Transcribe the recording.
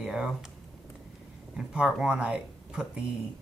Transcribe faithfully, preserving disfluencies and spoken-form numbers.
In part one, I put the